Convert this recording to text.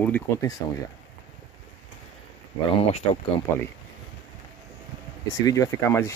Muro de contenção já. Agora vamos mostrar o campo ali. Esse vídeo vai ficar mais